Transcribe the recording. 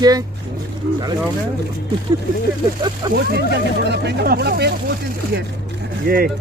ये।